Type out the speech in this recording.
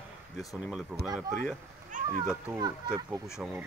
gdje su oni imali probleme prije i da tu te pokušamo.